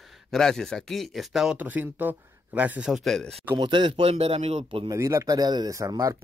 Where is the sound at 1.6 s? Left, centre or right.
Right.